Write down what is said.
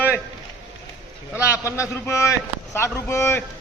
चला, 50 रुपये, 60 रुपये.